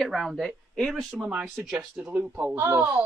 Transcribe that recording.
Get round it. Here are some of my suggested loopholes, love.